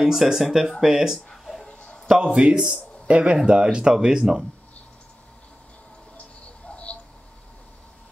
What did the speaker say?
Em 60 FPS. Talvez é verdade, talvez não.